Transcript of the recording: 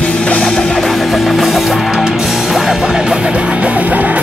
(no speech)